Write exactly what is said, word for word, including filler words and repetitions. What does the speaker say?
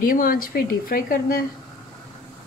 Medium आंच पे deep fry करना है।